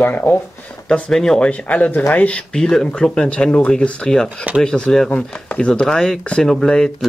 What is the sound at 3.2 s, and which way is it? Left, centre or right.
Speech, left.